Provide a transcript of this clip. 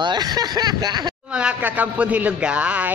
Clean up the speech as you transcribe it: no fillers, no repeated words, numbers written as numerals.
Mga kakampon, hello guys.